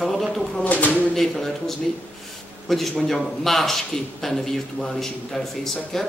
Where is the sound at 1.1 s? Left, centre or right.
Centre.